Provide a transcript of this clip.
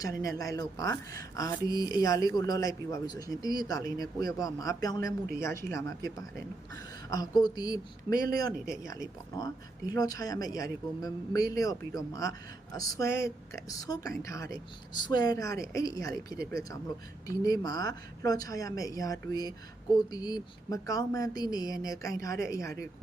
ချာလေးနဲ့လိုက်လုပ်ပါ။ဒီအရာလေးကိုလွတ်လိုက်ပြီးသွားပြီဆိုရင်တိတိတာလေးနဲ့ကိုယ့်ရဲ့ဘဝမှာပြောင်းလဲမှုတွေရရှိလာမှာဖြစ်ပါတယ်နော်။ကိုဒီမေးလျော့နေတဲ့အရာလေးပေါ့နော်။ဒီလှော့ချရမယ့်အရာတွေကိုမေးလျော့ပြီးတော့မှဆွဲဆုပ်ကင်ထားတယ်ဆွဲထားတယ်အဲ့ဒီအရာလေးဖြစ်တဲ့အတွက်ကြောင့်မလို့ဒီနေ့မှာလှော့ချရမယ့်အရာတွေကိုဒီမကောင်းမှန်းသိနေရတဲ့ကင်ထားတဲ့အရာတွေကို